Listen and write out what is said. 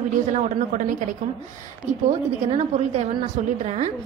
Videos எல்லாம் உடனுக்குடனே கிடைக்கும். இப்போது இதுக்கு என்னென்ன பொருள் தேவைன்னு நான் சொல்லிடுறேன்.